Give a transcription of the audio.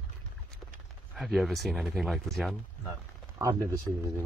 Have you ever seen anything like this, Jan? No. I've never seen anything.